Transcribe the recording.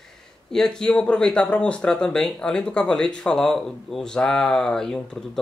E aqui eu vou aproveitar para mostrar também, além do cavalete, falar, usar aí um produto da